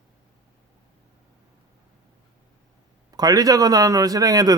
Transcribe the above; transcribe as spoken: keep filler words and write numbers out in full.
관리자 권한으로 실행해도.